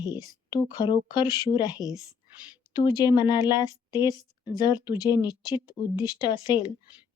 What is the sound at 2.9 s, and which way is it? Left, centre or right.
A woman's voice, centre.